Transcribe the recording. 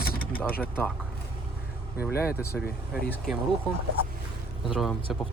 Даже так. Уявляєте собі, різким рухом. Зробимо це.